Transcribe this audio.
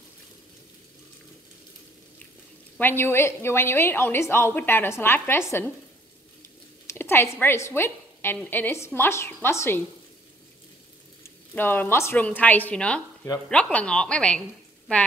When you eat on this own without the salad dressing, it tastes very sweet and it is mushy. The mushroom taste. Yep. Rất là ngọt mấy bạn. Và.